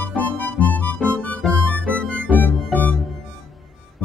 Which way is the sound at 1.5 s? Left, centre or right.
Left.